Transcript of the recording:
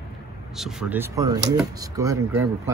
So for this part right here, let's go ahead and grab your